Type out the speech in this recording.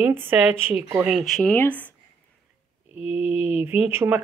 27 correntinhas e 21